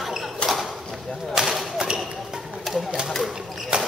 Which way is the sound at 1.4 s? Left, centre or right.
Right.